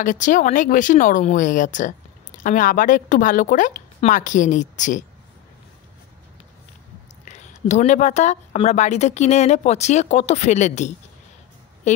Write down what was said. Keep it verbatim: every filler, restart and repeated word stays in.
আগের চেয়ে অনেক বেশি নরম হয়ে গেছে। আমি আবার একটু ভালো করে মাখিয়ে নিচ্ছি। ধনে পাতা আমরা বাড়িতে কিনে এনে পচিয়ে কত ফেলে দিই। এই।